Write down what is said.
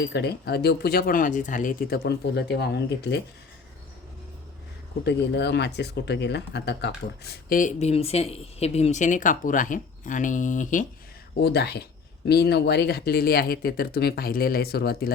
इकडे देवपूजा पण माझी झाली, तिथं पण फुलं ते वाहून घेतले. कुठं गेलं माचीस, कुठं गेलं? आता कापूर. हे भीमसेनी कापूर आहे आणि हे ऊद आहे. मी नऊवारी घातलेली आहे, ते तर तुम्ही पाहिलेलं आहे सुरुवातीला.